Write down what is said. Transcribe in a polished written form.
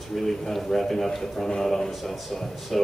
It's really kind of wrapping up the promenade on the south side. So.